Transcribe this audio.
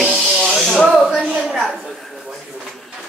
Oh, concentrato.